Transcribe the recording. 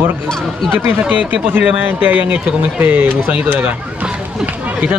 ¿Y qué piensas que posiblemente hayan hecho con este gusanito de acá? Quizás